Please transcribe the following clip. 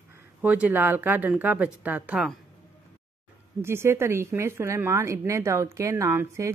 हो जलाल का डंका बजता था, जिसे तारीख में सुलेमान इब्ने दाऊद के नाम से।